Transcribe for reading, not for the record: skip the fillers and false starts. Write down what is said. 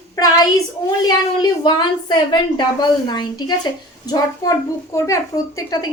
Price only and only 1799, ঠিক আছে? ঝটপট বুক করবে। আর প্রত্যেকটাতে।